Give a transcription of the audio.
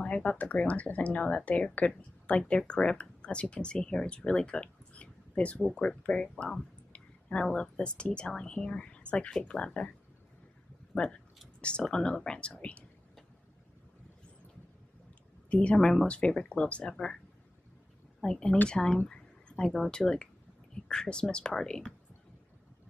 I got the gray ones because I know that they are good, like their grip, as you can see here, is really good. This will grip very well. And I love this detailing here. It's like fake leather, but still don't know the brand, sorry. These are my most favorite gloves ever. Like anytime I go to like a Christmas party,